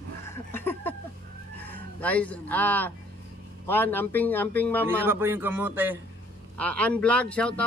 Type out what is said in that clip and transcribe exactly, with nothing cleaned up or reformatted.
Guys, ah, kuan amping amping mama. Andito pa po yung kamote. Ah, unvlog, shout out.